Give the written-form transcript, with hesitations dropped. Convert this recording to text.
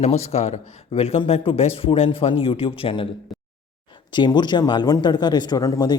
नमस्कार, welcome back to Best Food and Fun YouTube channel. चेंबूरच्या Malvan तडका रेस्टॉरंटमध्ये.